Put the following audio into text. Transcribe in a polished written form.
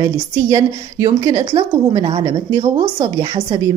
باليستيا يمكن إطلاقه من على متن غواصة بحسب.